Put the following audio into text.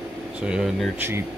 So and they're cheap.